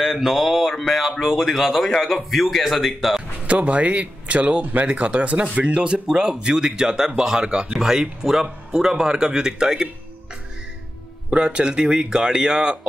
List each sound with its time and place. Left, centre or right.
0.0 s a man's voice: centre
3.4 s speech: right
11.2 s speech: centre